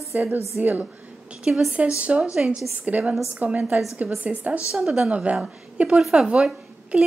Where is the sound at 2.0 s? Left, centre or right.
Centre.